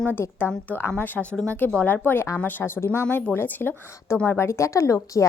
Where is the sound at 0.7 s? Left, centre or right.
Left.